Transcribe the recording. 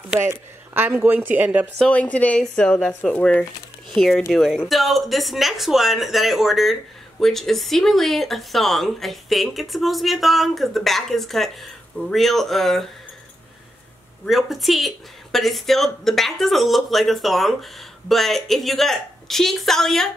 But I'm going to end up sewing today, so that's what we're here doing. So this next one that I ordered, which is seemingly a thong. I think it's supposed to be a thong because the back is cut real petite, but it's still, the back doesn't look like a thong. But if you got cheeks on you,